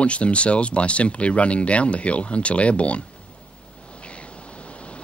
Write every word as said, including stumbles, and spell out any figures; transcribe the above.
Launch themselves by simply running down the hill until airborne.